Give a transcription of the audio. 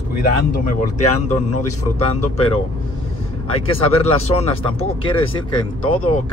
Cuidándome, volteando, no disfrutando, pero hay que saber las zonas. Tampoco quiere decir que en todo